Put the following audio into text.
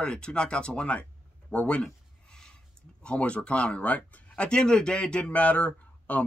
Two knockouts in one night. We're winning. Homeboys were clowning, right? At the end of the day, it didn't matter.